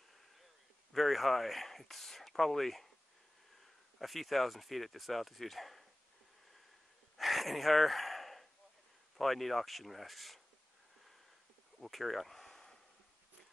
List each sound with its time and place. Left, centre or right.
0.9 s speech: centre
4.0 s speech: centre
7.2 s gasp: centre
9.2 s speech: centre
11.8 s a sound: centre